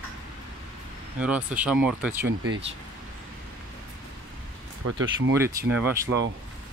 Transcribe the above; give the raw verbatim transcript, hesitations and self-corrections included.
Miroase așa mortăciuni pe aici. Poate o și murit cineva și l-au.